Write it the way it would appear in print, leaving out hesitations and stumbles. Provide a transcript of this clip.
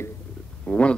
One of